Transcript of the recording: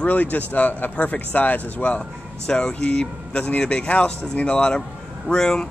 Really just a perfect size as well. So he doesn't need a big house, doesn't need a lot of room.